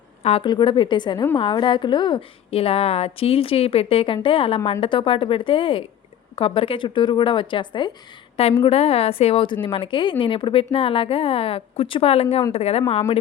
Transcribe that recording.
ఆకులు కూడా పెట్టేశాను. మామిడి ఆకులు ఇలా చీల్చి పెట్టే కంటే అలా మండతో పాటు పెడితే కొబ్బరికాయ చుట్టూరు కూడా వచ్చేస్తాయి. టైం కూడా సేవ్ అవుతుంది మనకి. నేను ఎప్పుడు పెట్టినా అలాగా కుచ్చుపాలంగా ఉంటుంది కదా మామిడి.